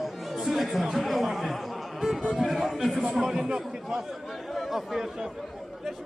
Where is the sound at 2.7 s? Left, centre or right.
Centre.